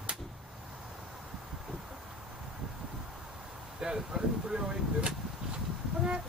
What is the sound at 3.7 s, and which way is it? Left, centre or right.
Speech, centre.